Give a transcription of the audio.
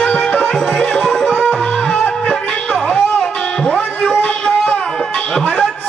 तेरी तो हो लूंगा। अरे।